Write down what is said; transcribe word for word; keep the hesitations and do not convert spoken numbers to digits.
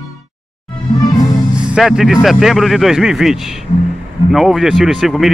sete de setembro de dois mil e vinte. Não houve desfile cívico-militar.